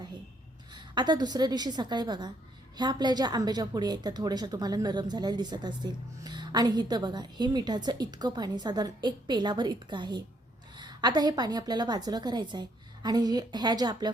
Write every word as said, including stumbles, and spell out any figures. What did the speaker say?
आहे. आता दुसऱ्या दिवशी सकाळी बघा, ह्या आपल्या ज्या आंब्याच्या फोडी आहेत त्या थोड्याशा तुम्हाला नरम झालेल्या दिसत असतील. आणि इथं बघा, हे मिठाचं इतकं पाणी साधारण एक पेलाभर इतकं आहे. आता हे पाणी आपल्याला बाजूला करायचं आहे आणि ह्या ज्या आपल्या.